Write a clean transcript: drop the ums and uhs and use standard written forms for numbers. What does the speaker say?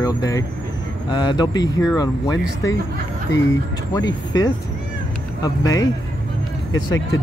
Day. They'll be here on Wednesday, the 25th of May. It's like the